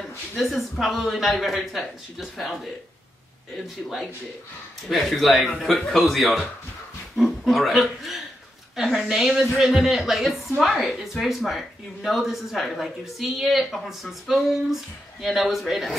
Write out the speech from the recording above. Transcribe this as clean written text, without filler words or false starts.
This is probably not even her text. She just found it and she liked it. Yeah, she's like, put cozy on it. All right. And her name is written in it. Like, it's smart. It's very smart. You know this is her. Like, you see it on some spoons, you know it's Raina.